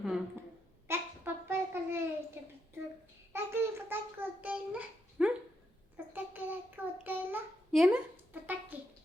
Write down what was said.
ಯಾಕೆ ಪಪ್ಪ ಕಲರ್ ಐತೆ? ಯಾಕೆ ಪಟಾಕಿ ಓದ್ತಾ ಇಲ್ಲ? ಹ್ಞೂ. ಪಟಾಕಿ ಯಾಕೆ ಓದ್ತಾ ಇಲ್ಲ? ಏನು? ಪಟಾಕಿ.